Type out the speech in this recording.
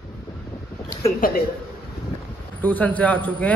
Tuition से आ चुके हैं।